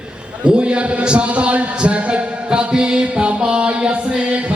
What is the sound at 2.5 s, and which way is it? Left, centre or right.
Music, right.